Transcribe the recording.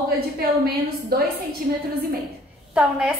De pelo menos 2,5 centímetros. Então, nessa